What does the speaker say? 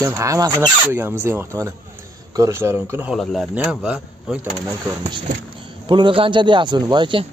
Ham hammasini qilib qo'yganmiz demoqda mana. Ko'rishlari mumkin holatlarini ham va o'ng tomondan ko'rinishini. Pulini qancha deyapsiz uni, boy aka?